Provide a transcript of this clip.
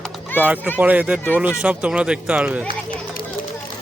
তো আর একটু পরে এদের দোল উৎসব তোমরা দেখতে পারবে।